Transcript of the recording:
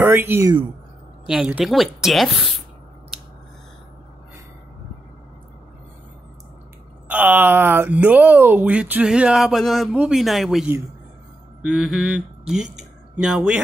Hurt you. Yeah, you think we're deaf? No, we just have another movie night with you. Mm-hmm. No, we